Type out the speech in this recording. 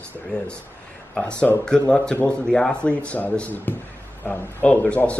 There is. So good luck to both of the athletes. This is, there's also